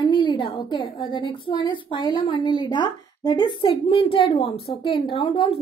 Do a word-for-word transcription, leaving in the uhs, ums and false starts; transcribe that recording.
Annelida. Okay, uh, the next one is phylum Annelida, that is segmented worms. Okay, in roundworms.